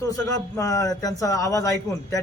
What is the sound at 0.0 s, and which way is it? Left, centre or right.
A man's voice, centre.